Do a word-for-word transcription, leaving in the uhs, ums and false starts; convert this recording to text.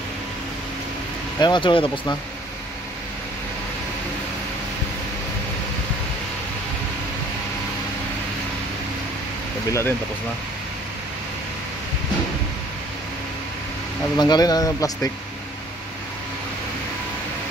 Ayan mga choy, tapos na. Kabila din, tapos na. At tanggalin na yung plastic.